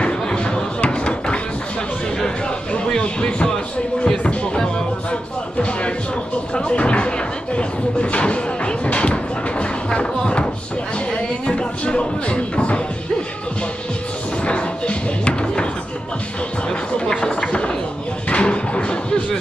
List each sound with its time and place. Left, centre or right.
0.0 s a sound: left
2.7 s a sound: left
3.4 s speech: centre
5.6 s music: left
6.5 s a sound: left
11.1 s music: left
14.4 s music: left
17.0 s run: left
18.3 s music: left